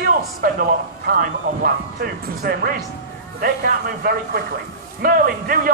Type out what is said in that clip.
Seals spend a lot of time on land too, for the same reason, but they can't move very quickly. Merlin, do your